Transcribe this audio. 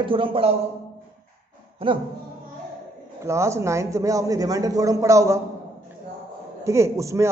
Theorem पढ़ा होगा, है ना, क्लास 9th में आपने रिमाइंडर थ्योरम पढ़ा होगा, ठीक है। उसमें।